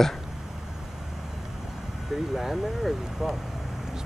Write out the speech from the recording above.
Did he land there or is he fucked?